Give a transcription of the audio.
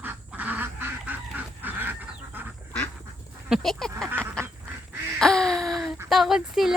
Takot sila.